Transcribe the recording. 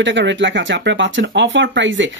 টাকা রেট লেখা আছে, আপনারা পাচ্ছেন অফার প্রাইসে।